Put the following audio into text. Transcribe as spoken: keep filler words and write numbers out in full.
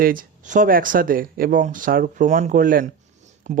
সব একসাথে। এবং শাহরুখ প্রমাণ করলেন।